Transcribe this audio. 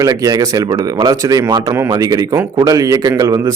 விளக்கியாக செயல்படுது. வளர்ச்சிதை மாற்றமும் அதிகரிக்கும். குடல் இயக்கங்கள் வந்து